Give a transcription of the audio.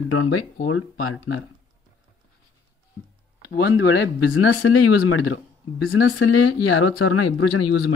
Withdrawn by old partner. ಒಂದು ವೇಳೆ ಬಿಸ್ನೆಸ್ಸಲ್ಲೇ use ಮಾಡಿದರು, ಬಿಸ್ನೆಸ್ಸಲ್ಲೇ ಈ 60,000ನ ಇಬ್ಬರು ಜನ ಯೂಸ್.